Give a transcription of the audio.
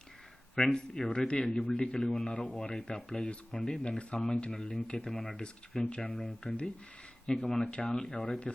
Friends, ఎవరైతే eligibility కలిగి ఉన్నారో వారైతే అప్లై చేసుకోండి. దానికి సంబంధించిన లింక్ అయితే మన డిస్క్రిప్షన్ ఛానల్లో ఉంటుంది. ఇంకా మన ఛానల్ ఎవరైతే